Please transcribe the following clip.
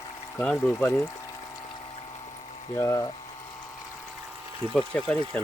गांडूळ पाणी या ठिबकच्या कनेक्शन.